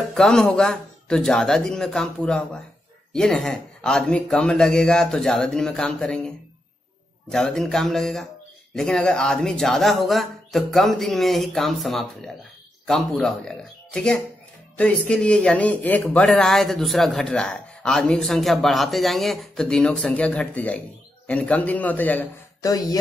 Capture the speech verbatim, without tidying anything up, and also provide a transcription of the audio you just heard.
कम होगा तो ज्यादा दिन में काम पूरा होगा, ये ना है। आदमी कम लगेगा तो ज्यादा दिन में काम करेंगे, ज्यादा दिन काम लगेगा। लेकिन अगर आदमी ज्यादा होगा तो कम दिन में ही काम समाप्त हो जाएगा, काम पूरा हो जाएगा, ठीक है। तो इसके लिए यानी एक बढ़ रहा है तो दूसरा घट रहा है। आदमी की संख्या बढ़ाते जाएंगे तो दिनों की संख्या घटती जाएगी, यानी कम दिन में होता जाएगा। तो ये।